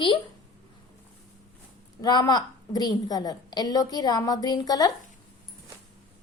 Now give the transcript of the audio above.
Rama green colour, ఎల్లోకి Rama green colour.